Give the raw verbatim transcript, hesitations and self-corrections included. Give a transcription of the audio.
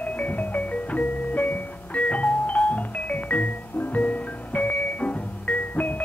(no speech)